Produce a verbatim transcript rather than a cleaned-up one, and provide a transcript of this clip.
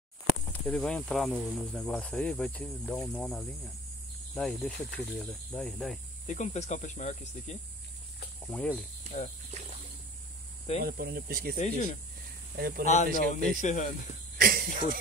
Ele vai entrar no, nos negócios aí, vai te dar um nó na linha. Daí, deixa eu tirar ele. Daí, daí. Tem como pescar um peixe maior que esse daqui? Com ele? É. Tem? Olha por onde eu pesquei esse peixe. Tem, Júnior? Ah, Olha por onde eu pesquei o não, nem peixe. ferrando.